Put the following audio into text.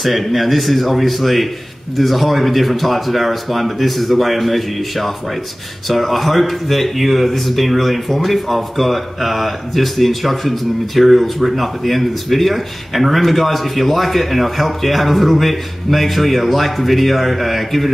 Said. Now this is obviously, there's a whole heap of different types of Aerospline, but this is the way to measure your shaft weights. So I hope that this has been really informative. I've got just the instructions and the materials written up at the end of this video. And remember guys, if you like it and I've helped you out a little bit, make sure you like the video, give it